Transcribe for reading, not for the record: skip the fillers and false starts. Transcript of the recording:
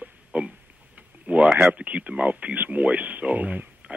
Well, I have to keep the mouthpiece moist, so Right.